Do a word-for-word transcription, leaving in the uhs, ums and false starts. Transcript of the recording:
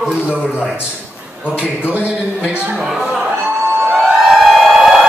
Little lower lights. Okay, go ahead and make some noise.